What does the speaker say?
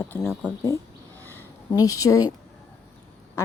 প্রার্থনা করবে। নিশ্চয়ই।